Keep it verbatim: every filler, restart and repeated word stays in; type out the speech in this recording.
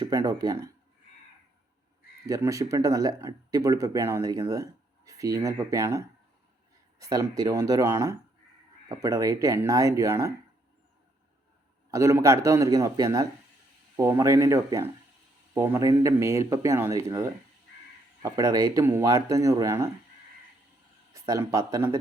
ഷിപ്പേന്റെ പപ്പിയാണ്. German ഷിപ്പേന്റെ നല്ല അടിപൊളി പപ്പിയാണ് വന്നിരിക്കുന്നത്. ഫീമെയിൽ പപ്പിയാണ്. സ്ഥലം തിരുവനന്തപുരമാണ്. പപ്പിയുടെ റേറ്റ് എണ്ണായിരം രൂപയാണ്. അതുപോലെ നമുക്ക് അടുത്ത വന്നിരിക്കുന്ന പപ്പി എന്നാൽ പോമറേനിയന്റെ പപ്പിയാണ്. പോമറേനിയന്റെ മെയിൽ പപ്പിയാണ് വന്നിരിക്കുന്നത്. പപ്പിയുടെ റേറ്റ് മൂവായിരത്തഞ്ഞൂറ് രൂപയാണ്. സ്ഥലം പത്തനംതിട്ട.